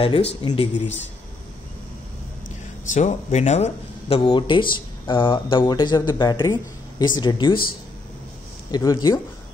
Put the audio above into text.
Values in degrees. So whenever the voltage of the battery is reduced, it will give